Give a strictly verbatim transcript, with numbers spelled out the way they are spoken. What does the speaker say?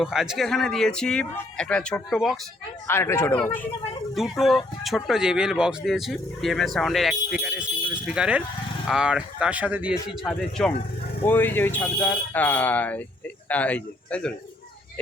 আজকে এখানে দিয়েছি একটা ছোট্ট বক্স আর একটা ছোট বক্স, দুটো ছোট্ট জেবিএল বক্স দিয়েছি টিএমএস সাউন্ডের এক স্পিকারের, সিঙ্গেল স্পিকারের। আর তার সাথে দিয়েছি ছাদের চং, ওই যে ওই ছাদটার, এই যে, তাই তো?